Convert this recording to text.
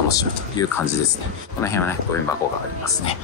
楽しむという感じですね。この辺はね、ゴミ箱がありますね。